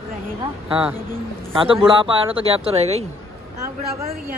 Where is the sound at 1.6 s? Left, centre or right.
Centre.